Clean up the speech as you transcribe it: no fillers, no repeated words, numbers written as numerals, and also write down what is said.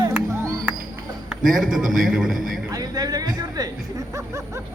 നേരത്തെ മൈക്ക് എവിടെ?